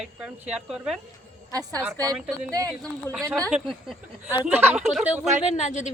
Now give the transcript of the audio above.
Like করবেন, share করবেন, আর subscribe করতে একদম ভুলবেন না, আর কমেন্ট করতেও ভুলবেন না যদি।